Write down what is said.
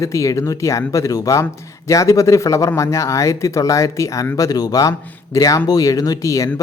1750 രൂപ. ജാതിപത്രി ഫ്ലവർ മഞ്ഞ 1950 രൂപ. ഗ്രാമ്പു 780.